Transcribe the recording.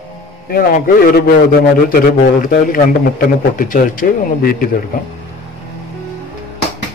ഇനി നമുക്ക് ഒരു ഇതേമാതിരി ഒരു ചെറിയ ബോൾ എടുത്ത് അതിൽ രണ്ട് മുട്ട ഒന്ന് പൊട്ടിച്ചഴിച്ച് ഒന്ന് ബീറ്റ് ചെയ്തെടുക്കാം.